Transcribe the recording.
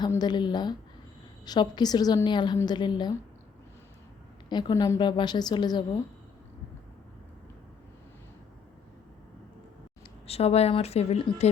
আলহামদুলিল্লাহ, সব কিছুর জন্যই আলহামদুলিল্লাহ। এখন আমরা বাসায় চলে যাব। সবাই আমার।